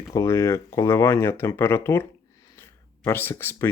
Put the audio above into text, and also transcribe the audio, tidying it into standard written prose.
Коли коливання температур, персик спить.